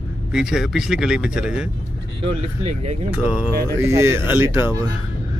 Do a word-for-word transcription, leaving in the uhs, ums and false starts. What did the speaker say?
पीछे पिछली गली में चले जाएं। तो लिफ्ट ले जाएगी ना। तो ये अली टावर।